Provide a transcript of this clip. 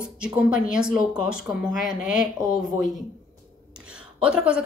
De companhias low cost como Ryanair ou Vueling. Outra coisa